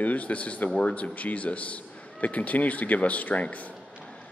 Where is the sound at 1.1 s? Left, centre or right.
Left.